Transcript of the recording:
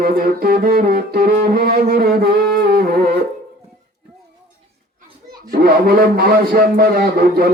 Eto dur, eto dur, gori de. Dua bole Malaysiar maze ador zone.